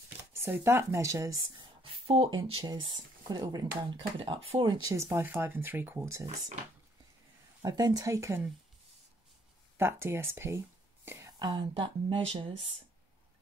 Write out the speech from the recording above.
So that measures 4 inches, I've got it all written down, covered it up, 4 inches by 5 3/4. I've then taken that DSP and that measures